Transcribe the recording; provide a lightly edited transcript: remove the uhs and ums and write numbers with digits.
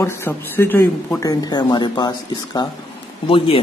और सबसे जो इम्पोर्टेंट है हमारे पास इसका वो ये।